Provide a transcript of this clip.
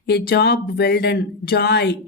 A job well done, joy.